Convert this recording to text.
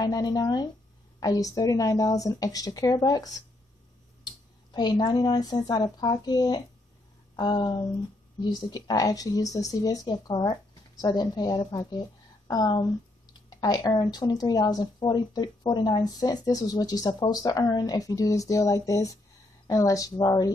$9.99. I used $39 in ExtraCare Bucks. Paid 99 cents out of pocket. I actually used the CVS gift card, so I didn't pay out of pocket. I earned $23.49. This was what you're supposed to earn if you do this deal like this, unless you've already